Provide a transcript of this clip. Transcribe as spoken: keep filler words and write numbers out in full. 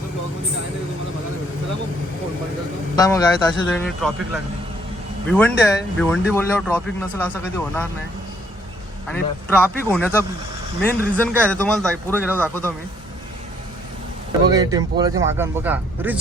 ब्लॉगमध्ये काय नाही तुम्हाला बघायला भेटेल. चला मग, फोन बंद करतो. आता मग आहे अशा तऱ्हेने ट्रॉफिक लागली. भिवंडी आहे, भिवंडी बोलल्यावर ट्रॉफिक नसेल असं कधी होणार नाही. आणि ट्रॅफिक होण्याचा मेन रिझन काय आहे ते तुम्हाला दा- पुढे गेल्यावर दाखवतो मी. हे बघा, हे टेम्पोवाल्याचे मागण बघा. रिच.